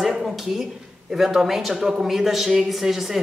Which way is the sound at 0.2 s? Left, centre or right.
Centre.